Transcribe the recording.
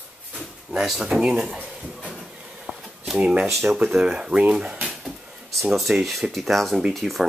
Nice looking unit. It's gonna be matched up with the Rheem single stage 50,000 BTU.